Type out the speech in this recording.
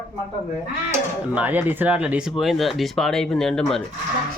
మాదే డిష్ రావట్లే, డిష్ పోయింది, డిష్ పాడైపోయింది ఏంటో మరి.